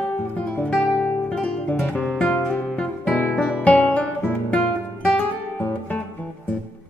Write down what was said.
(no speech)